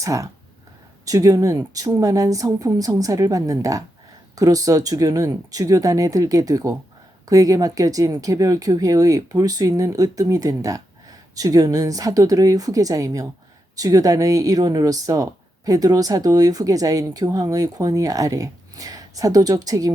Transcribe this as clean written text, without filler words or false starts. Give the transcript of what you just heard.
4. 주교는 충만한 성품 성사를 받는다. 그로써 주교는 주교단에 들게 되고 그에게 맡겨진 개별 교회의 볼 수 있는 으뜸이 된다. 주교는 사도들의 후계자이며 주교단의 일원으로서 베드로 사도의 후계자인 교황의 권위 아래 사도적 책임.